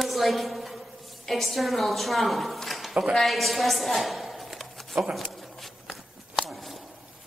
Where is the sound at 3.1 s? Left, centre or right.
Centre.